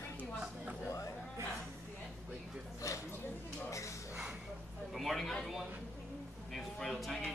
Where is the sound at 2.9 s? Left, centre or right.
Left.